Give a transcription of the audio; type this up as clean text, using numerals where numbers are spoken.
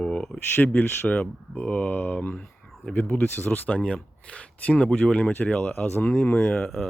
Ще більше відбудеться зростання цін на будівельні матеріали, а за ними.